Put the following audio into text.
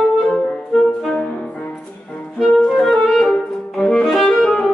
(no speech)